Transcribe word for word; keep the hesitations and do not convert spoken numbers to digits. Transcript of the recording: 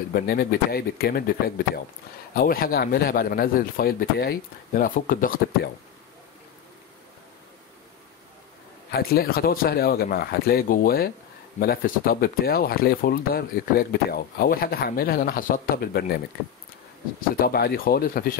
البرنامج بتاعي بالكامل بال crack بتاعه. أول حاجة اعملها بعد ما انزل ال file بتاعي ان أنا افك الضغط بتاعه. هتلاقي الخطوات سهلة قوي يا جماعة، هتلاقي جواه ملف ال setup بتاعه وهتلاقي folder ال crack بتاعه. أول حاجة هعملها ان أنا هسطب البرنامج setup عادي خالص، مفيش.